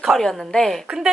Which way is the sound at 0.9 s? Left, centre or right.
Centre.